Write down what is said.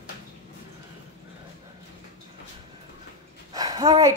All right,